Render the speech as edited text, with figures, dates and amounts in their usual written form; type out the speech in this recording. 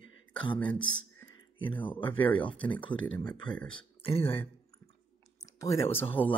Comments, you know, are very often included in my prayers. Anyway, boy, that was a whole lot.